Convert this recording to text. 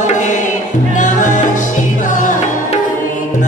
नमः शिवाय.